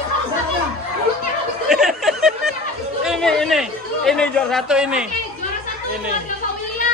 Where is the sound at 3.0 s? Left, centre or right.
Centre.